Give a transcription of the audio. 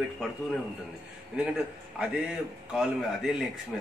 Wait పడుతూనే ఉంటుంది. ఎందుకంటే అదే కాలు మీద, అదే లెగ్స్ మీద.